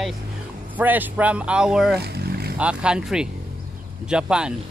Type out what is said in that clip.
Fresh from our country, Japan.